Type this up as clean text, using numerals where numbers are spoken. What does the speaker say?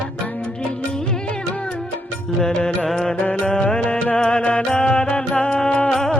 அன்றிலே. லலலா லலா லலா லலா.